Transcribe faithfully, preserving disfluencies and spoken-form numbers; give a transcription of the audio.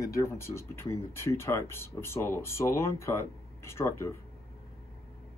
The differences between the two types of solo, solo and cut, destructive.